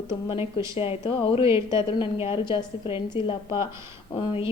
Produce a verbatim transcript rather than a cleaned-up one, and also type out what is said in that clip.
ತುಂಬಾ ಖುಷಿ ಆಯಿತು. ಅವರು ಹೇಳ್ತಾಯಿದ್ರು, ನನಗೆ ಯಾರೂ ಜಾಸ್ತಿ ಫ್ರೆಂಡ್ಸ್ ಇಲ್ಲಪ್ಪ.